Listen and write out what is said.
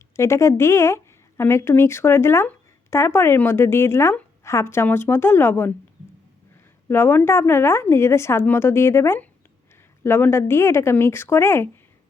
এটাকে দিয়ে আমি একটু মিক্স করে দিলাম। তারপর এর মধ্যে দিয়ে দিলাম হাফ চামচ মতো লবণ। লবণটা আপনারা নিজেদের স্বাদ মতো দিয়ে দেবেন। লবণটা দিয়ে এটাকে মিক্স করে।